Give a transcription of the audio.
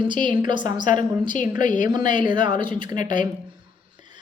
ఇంట్లో సంసారం గురించి, ఇంట్లో ఏమున్నాయో లేదో ఆలోచించుకునే టైం.